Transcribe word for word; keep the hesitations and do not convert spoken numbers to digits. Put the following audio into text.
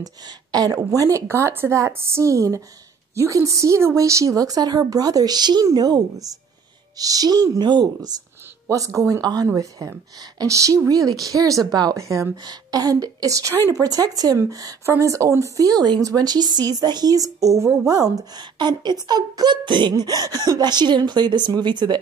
And when it got to that scene, you can see the way she looks at her brother. She knows. She knows what's going on with him. And she really cares about him and is trying to protect him from his own feelings when she sees that he's overwhelmed. And it's a good thing that she didn't play this movie to the